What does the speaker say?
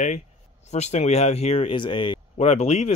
First thing we have here is what I believe is